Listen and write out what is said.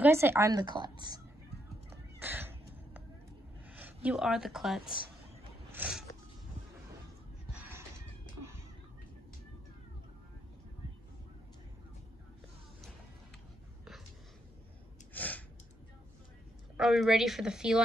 You guys say I'm the klutz. You are the klutz. Are we ready for the feline?